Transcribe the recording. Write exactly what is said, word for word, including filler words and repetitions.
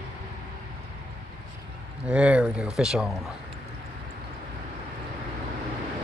There we go, fish on.